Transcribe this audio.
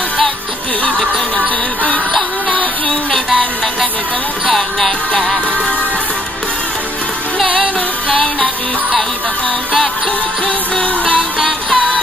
すべての小さな夢はまたねどじゃないか。何気ない細胞が包みながら。